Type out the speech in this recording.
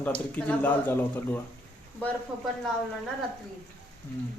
रात्री किती लाल झाला होता डोळा. बर्फ पण लावला ना रात्री.